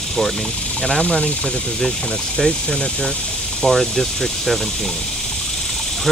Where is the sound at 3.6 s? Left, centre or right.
Centre.